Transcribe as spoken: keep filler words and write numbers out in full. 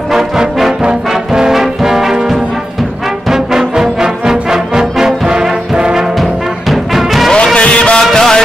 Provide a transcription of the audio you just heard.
Pote.